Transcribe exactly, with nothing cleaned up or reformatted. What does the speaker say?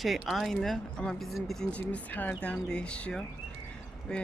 Şey aynı ama bizim bilincimiz her dem değişiyor. Ve